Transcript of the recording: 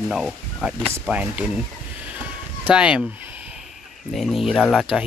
Now at this point in time, they need a lot of